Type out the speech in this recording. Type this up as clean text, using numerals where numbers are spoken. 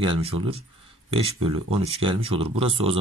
Gelmiş olur? 5 bölü 13 gelmiş olur. Burası o zaman.